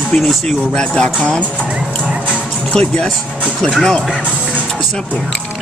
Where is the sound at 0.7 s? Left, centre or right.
Centre.